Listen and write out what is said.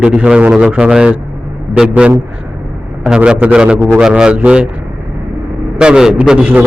ভিডিওটি সবাই মনোযোগ সহকারে দেখবেন, আশা করি আপনাদের অনেক উপকার আসবে। তবে ভিডিওটি শুরু।